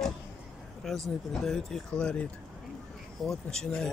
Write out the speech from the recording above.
Разные придают ей колорит. Вот начинает.